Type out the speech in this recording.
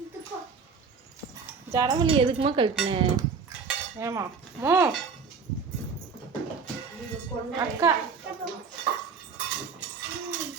ஜடவலி எதுக்குமா கழட்டின? ஏமா மோ அக்கா.